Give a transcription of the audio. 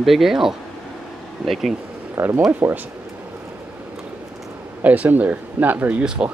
Big Al. They can cart them away for us. I assume they're not very useful.